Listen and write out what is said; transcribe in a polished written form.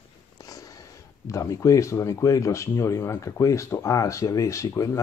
Dammi questo, dammi quello, Signore, mi manca questo, ah, se avessi quella.